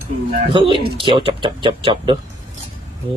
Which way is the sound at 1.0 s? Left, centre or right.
Right.